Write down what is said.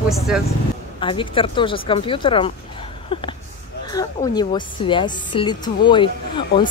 Пустят. А Виктор тоже с компьютером. У него связь с Литвой. Он